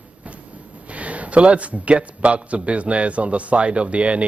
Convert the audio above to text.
So let's get back to business on the side of the